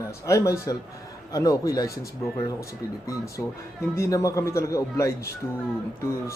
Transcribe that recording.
I myself, ano ako, licensed broker ako sa Philippines. So, hindi naman kami talaga obliged to